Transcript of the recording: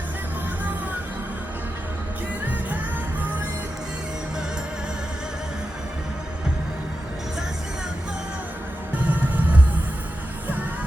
길을 가고 있지만 다시 한번.